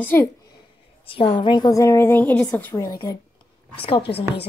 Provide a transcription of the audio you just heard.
Suit. See all the wrinkles and everything. It just looks really good. The sculpt is amazing.